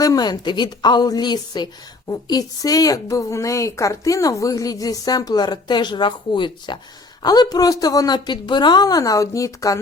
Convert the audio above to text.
Елементи від Аліси. І це якби в неї картина в вигляді семплера теж рахується. Але просто вона підбирала на одній тканині.